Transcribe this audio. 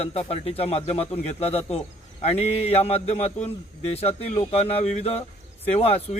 जनता पार्टीच्या माध्यमातून घेतला जातो आणि या माध्यमातून देशातील लोकांना विविध सेवा सुविधा.